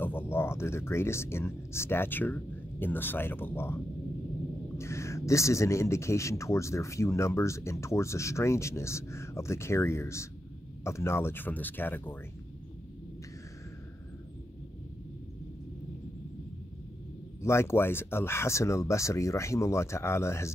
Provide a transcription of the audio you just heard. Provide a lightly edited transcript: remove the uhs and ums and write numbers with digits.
Of Allah. They're the greatest in stature in the sight of Allah. This is an indication towards their few numbers and towards the strangeness of the carriers of knowledge from this category. Likewise, Al-Hasan al-Basri rahimahullah ta'ala has